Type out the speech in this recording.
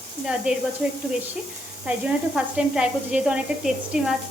1.5 বছর একটু বেশি, তাই জন্য তো first time try করছি, যেহেতু অনেকটা টেস্টি মাছ।